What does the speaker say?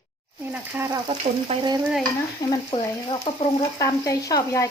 นี่นะคะ เราก็ตุ๋นไปเรื่อยๆนะให้มันเปื่อย เราก็ปรุงรสตามใจชอบยาย